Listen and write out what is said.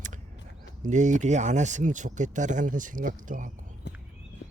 내일이 안 왔으면 좋겠다라는 생각도 하고.